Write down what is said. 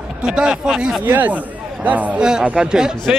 To die for his people. I can't change.